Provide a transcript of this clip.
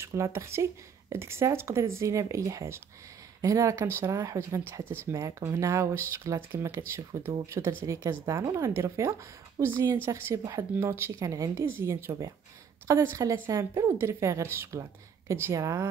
الشوكولاتة أختي ديك الساعة تقدري تزينيها باي حاجة. هنا راه كنشرح وكنتحدث معكم. هنا ها هو الشوكولات كما كتشوفوا ذوبتو، درت عليه كاس دانون غنديرو فيها، وزينت أختي بواحد النوتشي كان عندي زينتو بها. تقدري تخليها simple وديري فيها غير الشوكولات، كتجي.